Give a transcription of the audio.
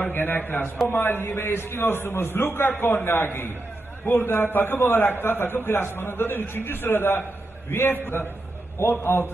Genel klasman Mali ve eski dostumuz Luca Colnaghi. Burada takım olarak da takım klasmanında da 3. sırada VF 16.